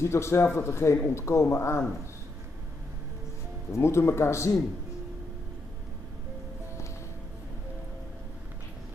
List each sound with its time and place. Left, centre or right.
0.0 s a man's voice: left
3.7 s a man's voice: left